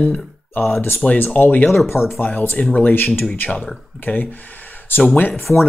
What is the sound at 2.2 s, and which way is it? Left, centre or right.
Speech, left.